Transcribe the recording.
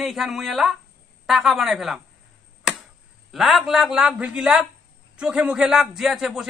এইখান মুই এলা টাকা বানাই ফেলাম। লাগ, লাগ, লাগ, ভেলকি লাগ, চোখে মুখে লাগ, যে আছে বসে।